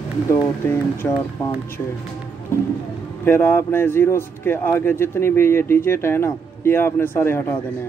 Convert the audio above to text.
2 3 4 5 6। फिर आपने ज़ीरो के आगे जितनी भी ये डिजिट है ना, ये आपने सारे हटा देने हैं।